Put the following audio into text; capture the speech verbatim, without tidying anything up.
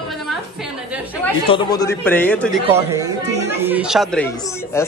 E todo mundo de preto e de corrente e xadrez.